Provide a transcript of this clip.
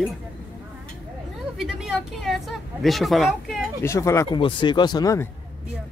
Não, vida melhor que essa. Deixa eu falar com você. Qual é o seu nome? Bianca.